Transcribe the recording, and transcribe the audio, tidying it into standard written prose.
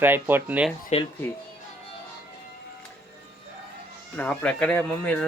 Tripod ને selfie ને આપણે કરે મમ્મી.